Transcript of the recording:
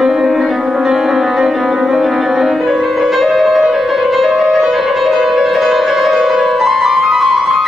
(no speech)